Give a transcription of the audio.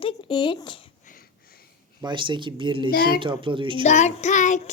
3. Baştaki 1 ile 2'yi topladı, 3 oldu. 4.